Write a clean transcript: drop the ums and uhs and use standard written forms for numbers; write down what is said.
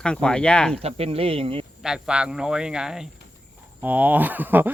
ข้างขวาหญ้า นี่ถ้าเป็นเล่อย่างนี้ ได้ฟางน้อยไง อ๋อ